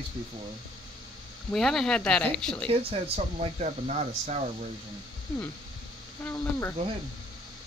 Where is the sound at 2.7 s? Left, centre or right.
Right.